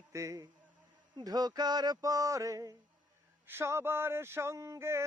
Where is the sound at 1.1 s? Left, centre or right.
Right.